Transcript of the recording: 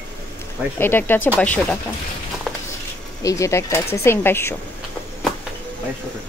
এটা একটা আছে 2200 টাকা। এই যেটা একটা আছে সেম 2200। 2200 টাকা।